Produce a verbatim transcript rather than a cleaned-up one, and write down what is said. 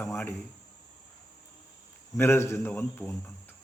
ಮಾಡಿ ಮಿರಜ್ದಿಂದ ಒಂದು ಫೋನ್ ಬಂತು.